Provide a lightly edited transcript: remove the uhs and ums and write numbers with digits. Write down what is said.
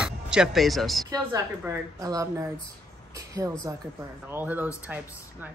Jeff Bezos. Kill Zuckerberg. I love nerds. Kill Zuckerberg. All of those types.